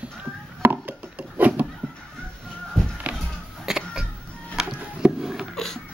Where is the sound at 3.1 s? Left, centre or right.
Right.